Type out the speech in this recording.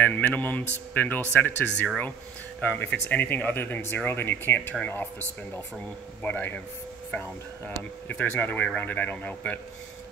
And minimum spindle, set it to 0. If it's anything other than 0, then you can't turn off the spindle from what I have found. If there's another way around it, I don't know, but.